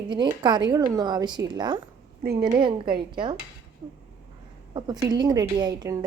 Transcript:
ഇതിന് കറികളൊന്നും ആവശ്യമില്ല, ഇതിങ്ങനെ അങ്ങ് കഴിക്കാം. അപ്പോൾ ഫില്ലിംഗ് റെഡി ആയിട്ടുണ്ട്.